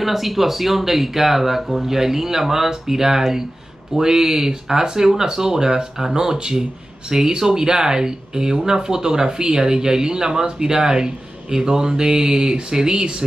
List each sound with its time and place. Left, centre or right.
0.0 s speech: centre
1.9 s speech: centre